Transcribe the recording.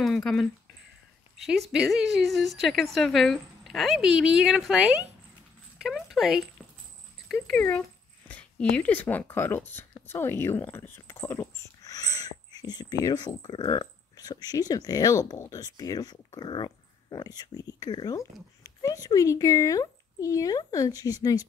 One coming. She's busy. She's just checking stuff out. Hi, baby. You gonna play? Come and play. It's a good girl. You just want cuddles. That's all you want is some cuddles. She's a beautiful girl. So she's available, this beautiful girl. Hi, sweetie girl. Hi, sweetie girl. Yeah, she's nice.